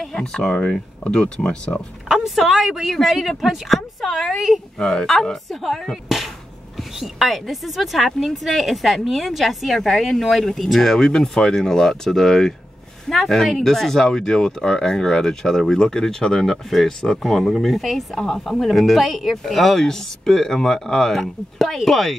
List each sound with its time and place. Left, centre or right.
0.0 s speech: centre
2.0 s a woman's voice: centre
4.7 s speech: centre
6.0 s a sound: centre
6.8 s a woman's voice: centre
17.2 s a woman's voice: centre